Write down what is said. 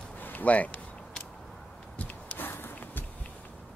Length.